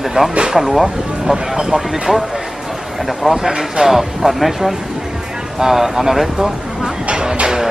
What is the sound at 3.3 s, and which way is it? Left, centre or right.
Speech, right.